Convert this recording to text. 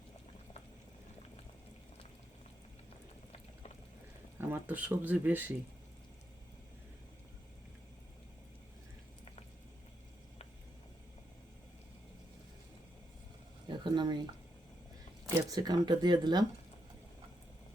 আমার তো সবজি বেশি। এখন আমি ক্যাপসিকামটা দিয়ে দিলাম।